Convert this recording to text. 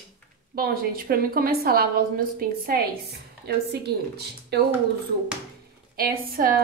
Bom, gente, pra mim começar a lavar os meus pincéis, é o seguinte, eu uso essa